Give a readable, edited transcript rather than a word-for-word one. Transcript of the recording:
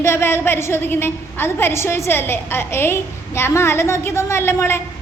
ആ ബാഗ് പരിശോധിക്കുന്നേ? അത് പരിശോധിച്ചതല്ലേ? ഏയ്, ഞാൻ മാല നോക്കിയതൊന്നും അല്ല മോളെ.